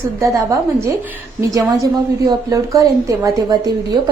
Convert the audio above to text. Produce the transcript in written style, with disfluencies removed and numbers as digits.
सुद्धा दाबा, म्हणजे मी जेव्हा जेव्हा व्हिडिओ अपलोड करेन तेव्हा तेव्हा ते व्हिडिओ.